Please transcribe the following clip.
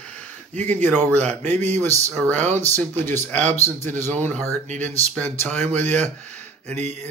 You can get over that. Maybe he was around, simply just absent in his own heart, and he didn't spend time with you. And he,